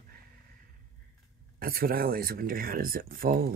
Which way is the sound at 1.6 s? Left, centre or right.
Right.